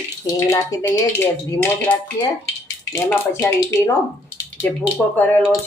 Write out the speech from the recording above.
હિંગ નાખી દઈએ, ગેસ ધીમો જ રાખીએ. એમાં પછી આ ઇડલીનો જે ભૂકો કરેલો.